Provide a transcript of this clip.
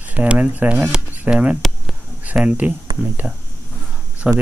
777 centimeter. So